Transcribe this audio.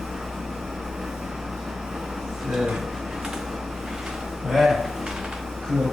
왜? 그.